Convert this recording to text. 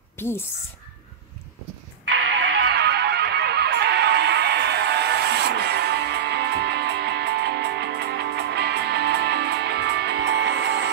Peace.